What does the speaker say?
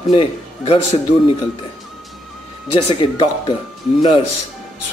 अपने घर से दूर निकलते हैं, जैसे कि डॉक्टर, नर्स।